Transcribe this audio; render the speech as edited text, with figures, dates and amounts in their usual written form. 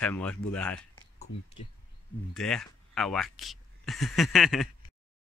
5 år bodde jeg her. Konke. Det er wack.